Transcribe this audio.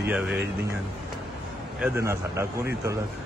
ویچدیاں نیں۔ ایہدے نال ساڈا کوئی نہیں تعلق۔